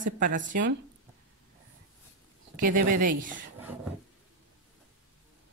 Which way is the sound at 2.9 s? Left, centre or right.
Right.